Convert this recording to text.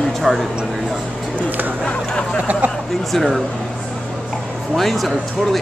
Retarded when they're young. Things that are, wines are totally